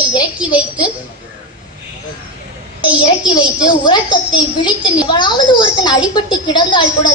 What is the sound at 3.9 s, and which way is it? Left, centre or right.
A woman's voice, centre.